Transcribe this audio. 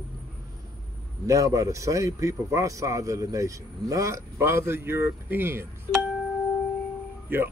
Now by the same people of our side of the nation, not by the Europeans. Your